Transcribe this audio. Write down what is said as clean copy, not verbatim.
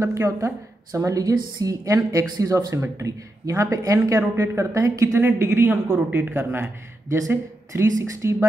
मतलब क्या होता है, समझ लीजिए CN axis of symmetry. यहाँ पे n क्या रोटेट करता है, कितने डिग्री हमको रोटेट करना है। जैसे 360 बाई।